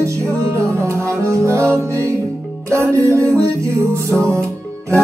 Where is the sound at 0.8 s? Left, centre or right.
Right.